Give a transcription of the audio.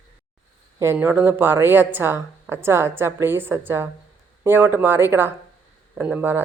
എന്നോടൊന്ന് പറയുക അച്ഛാ, അച്ഛാ അച്ഛാ പ്ലീസ് അച്ഛാ, നീ അങ്ങോട്ട് മാറിക്കടാ എന്നും പറഞ്ഞ.